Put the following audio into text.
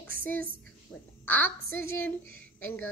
Mixes with oxygen and goes.